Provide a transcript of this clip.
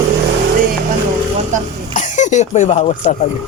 Di, ano, 130. May bawas talaga.